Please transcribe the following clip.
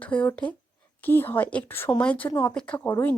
হয়ে ওঠে। কি হয়, একটু সময়ের জন্য অপেক্ষা করোই না।